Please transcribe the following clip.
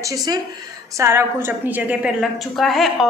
अच्छे से सारा कुछ अपनी जगह पर लग चुका है। और।